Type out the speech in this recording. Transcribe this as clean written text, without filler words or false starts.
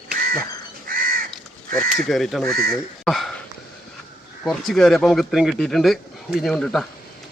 കുറച്ച് കയറിയിട്ടാണ് പൊട്ടിക്കുന്നത്. കുറച്ച് കയറിയപ്പോൾ നമുക്ക് ഇത്രയും കിട്ടിയിട്ടുണ്ട്. ഇനി കൊണ്ടിട്ടാ.